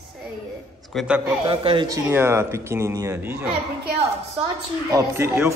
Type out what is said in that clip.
Isso aí é. 50 conto é uma carretilhinha pequenininha ali, João. É, porque, ó, só tinta. Ó, porque eu